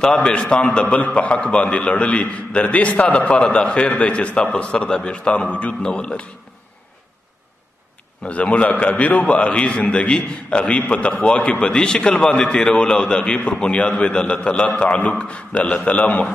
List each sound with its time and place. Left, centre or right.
0.0 s a man's voice: left
8.3 s a man's voice: left